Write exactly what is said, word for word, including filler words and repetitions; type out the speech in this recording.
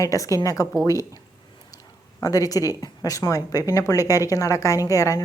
ആയിട്ട് സ്കിന്നൊക്കെ പോയി. അതൊരിച്ചിരി വിഷമമായിപ്പോയി. പിന്നെ പുള്ളിക്കാരിക്ക് നടക്കാനും കയറാനും.